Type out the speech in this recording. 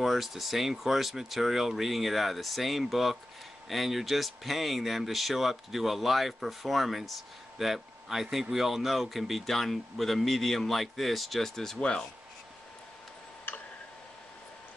Course, the same course material, reading it out of the same book, and you're just paying them to show up to do a live performance that I think we all know can be done with a medium like this just as well.